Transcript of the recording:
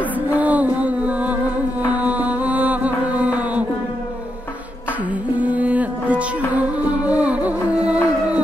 Kuydi.